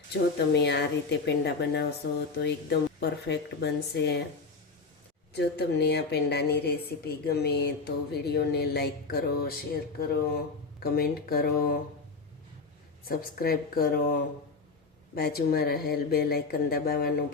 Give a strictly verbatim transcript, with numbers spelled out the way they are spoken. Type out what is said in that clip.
જો તમે આ રીતે પેંડા બનાવશો તો એકદમ પરફેક્ટ બનશે. જો તમને આ પેંડાની રેસીપી ગમે તો વિડીયોને લાઈક કરો, શેર કરો, કમેન્ટ કરો, સબસ્ક્રાઈબ કરો. બાજુમાં રહેલ બેલ આઇકન દબાવવાનું.